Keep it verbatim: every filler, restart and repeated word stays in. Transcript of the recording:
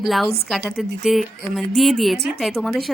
Blouse কাটাতে দিতে মানে দিয়ে দিয়েছি, তাই তোমাদের সাথে।